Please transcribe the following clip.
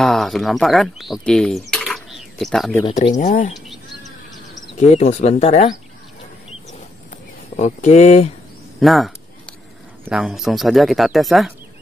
Sudah nampak kan? Oke, kita ambil baterainya. Oke, tunggu sebentar ya. Oke, nah, langsung saja kita tes ya.